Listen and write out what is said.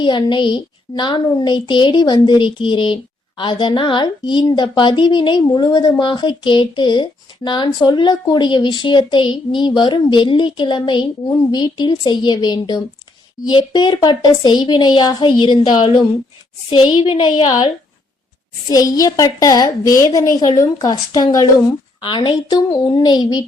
அன்னை நான் உன்னை தேடி வந்திருக்கிறேன். அதனால் இந்த பதிவினை முழுவதுமாக கேட்டு நான் சொல்லக்கூடிய விஷயத்தை நீ வரும் வெள்ளிக்கிழமை உன் வீட்டில் செய்ய வேண்டும். எப்பேற்பட்ட செய்வினையாக இருந்தாலும் செய்வினையால் செய்யப்பட்ட வேதனைகளும் கஷ்டங்களும் அனைத்தும் உன்னை விட்டு.